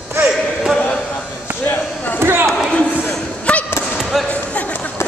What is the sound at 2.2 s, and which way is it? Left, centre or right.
Basketball bounce, right.